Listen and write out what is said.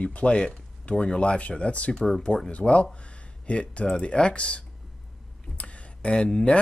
You play it during your live show. That's super important as well. Hit the X. And